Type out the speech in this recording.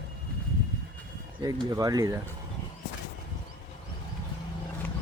એક બે પાડી લીધા.